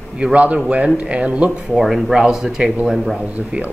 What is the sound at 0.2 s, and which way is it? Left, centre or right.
Speech, right.